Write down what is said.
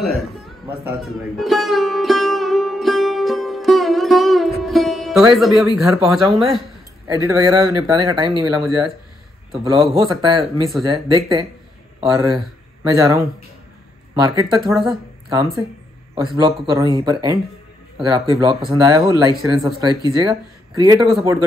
मस्त हाथ चल रहा है। तो गाइस अभी अभी घर पहुंचा हूं मैं, एडिट वगैरह निपटाने का टाइम नहीं मिला मुझे आज, तो व्लॉग हो सकता है मिस हो जाए, देखते हैं। और मैं जा रहा हूँ मार्केट तक थोड़ा सा काम से, और इस व्लॉग को कर रहा हूँ यहीं पर एंड। अगर आपको ये व्लॉग पसंद आया हो like share and subscribe कीजिएगा, क्रिएटर को सपोर्ट।